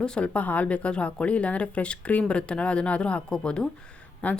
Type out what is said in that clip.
ಸ್ವಲ್ಪ ಹಾಲು ಬೇಕಾದರೂ ಹಾಕ್ಕೊಳ್ಳಿ, ಇಲ್ಲಾಂದರೆ ಫ್ರೆಶ್ ಕ್ರೀಮ್ ಬರುತ್ತಲ್ಲ, ಅದನ್ನಾದರೂ ಹಾಕ್ಕೋಬೋದು. ನಾನು.